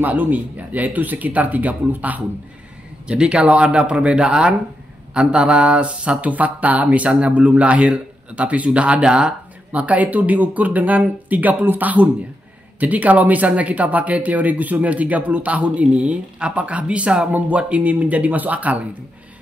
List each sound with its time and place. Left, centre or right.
0.0 s speech: right
3.1 s speech: centre
9.7 s speech: right